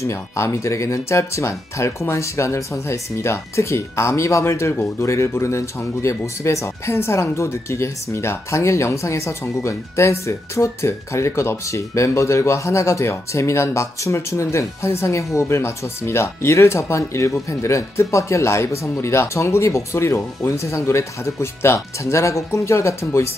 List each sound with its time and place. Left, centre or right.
0.0 s speech: left